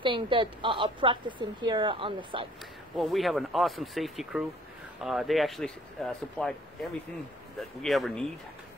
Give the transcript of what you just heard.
Thing that are practicing here on the site? Well, we have an awesome safety crew. They actually supplied everything that we ever need.